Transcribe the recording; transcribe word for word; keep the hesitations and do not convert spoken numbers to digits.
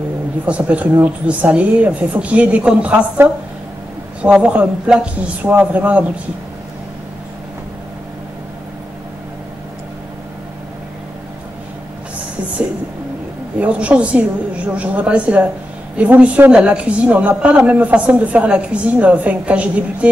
Des fois, ça peut être une note de salé. Enfin, il faut qu'il y ait des contrastes pour avoir un plat qui soit vraiment abouti. C'est, c'est... Et autre chose aussi, je, je voudrais parler, c'est l'évolution dans la cuisine. On n'a pas la même façon de faire la cuisine. Enfin, quand j'ai débuté,